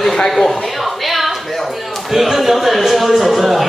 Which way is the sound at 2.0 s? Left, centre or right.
Centre.